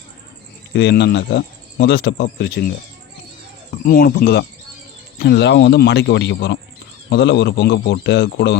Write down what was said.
இது என்னன்னாக்கா முதல் ஸ்டெப்பாக பிரிச்சுங்க. 3 பங்கு தான். இந்த திராவகம் வந்து மடக்கி வடிக்க போகிறோம். முதல்ல ஒரு பங்கை போட்டு அது கூட.